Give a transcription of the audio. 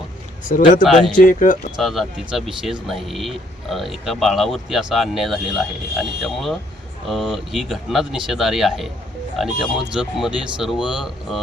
सर्व बंदचे एक जातीचा विषयच नाही, एका बाळावरती असा अन्याय झालेला आहे आणि त्यामुळं ही घटनाच निषेधार्ह आहे आणि त्यामुळं जतमध्ये सर्व.